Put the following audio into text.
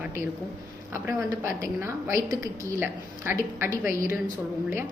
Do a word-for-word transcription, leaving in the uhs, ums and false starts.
இருக்கும். அப்புறம் வந்து பார்த்திங்கன்னா வயிற்றுக்கு கீழே அடி அடி வயிறுன்னு சொல்லுவோம் இல்லையா?